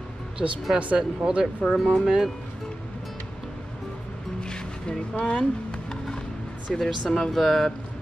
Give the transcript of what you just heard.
Just press it and hold it for a moment. Pretty fun. See, there's some of the